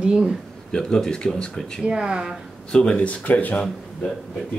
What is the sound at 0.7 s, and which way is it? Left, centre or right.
Speech, centre.